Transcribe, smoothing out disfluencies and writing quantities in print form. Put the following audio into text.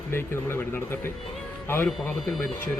നമ്മളെ വഴി നടത്തട്ടെ. ആ ഒരു പാപത്തിൽ മരിച്ചവർ.